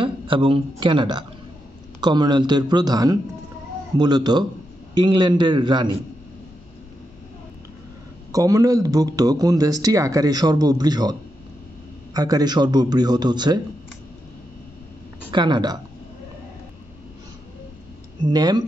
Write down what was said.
এবং কানাডা। কমনওয়েলথের প্রধান মূলত ইংল্যান্ডের রানী। কমনওয়েলথভুক্ত কোন দেশটি আকারে সর্ববৃহৎ? আকারে সর্ববৃহৎ হচ্ছে কানাডা। ন্যাম।